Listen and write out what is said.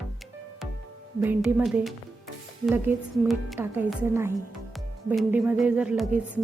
भेंडीमध्ये लगेच मीठ टाकायचं नाही. भेंडीमध्ये जर लगेच